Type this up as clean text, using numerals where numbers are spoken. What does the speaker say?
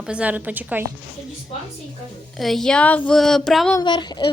Зараз почекай. Тоді спавнся і кажи. Я в правому верх.